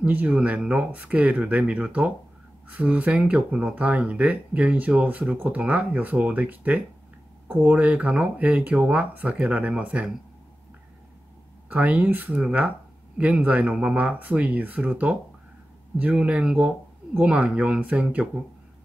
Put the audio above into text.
20年のスケールで見ると、数千局の単位で減少することが予想できて、高齢化の影響は避けられません。会員数が現在のまま推移すると、10年後5万4000局。